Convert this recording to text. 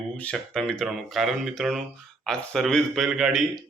शकता मित्रांनो. कारण मित्रांनो, आज सर्वच बैलगाडी.